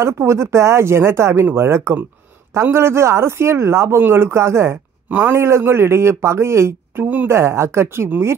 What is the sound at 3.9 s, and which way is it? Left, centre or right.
Speech, right.